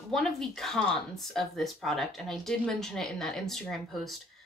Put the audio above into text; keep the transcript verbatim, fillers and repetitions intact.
One of the cons of this product, and I did mention it in that Instagram post